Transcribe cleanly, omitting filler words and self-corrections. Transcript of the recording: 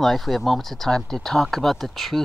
Life, we have moments of time to talk about the truth.